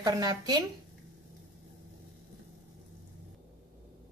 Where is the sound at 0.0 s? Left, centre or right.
Centre.